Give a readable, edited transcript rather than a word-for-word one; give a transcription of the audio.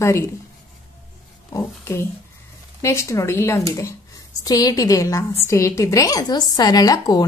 ಬರೀರಿ. Okay, next ನೋಡಿ ಇಲ್ಲೊಂದಿದೆ, straight ಇದೆ ಅಲ್ಲ, ಸ್ಟ್ರೇಟ್ ಇದ್ರೆ ಅದು ಸರಳ ಕೋನ.